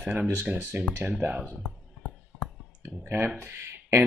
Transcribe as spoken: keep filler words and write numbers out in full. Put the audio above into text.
And I'm just gonna assume ten thousand. Okay. And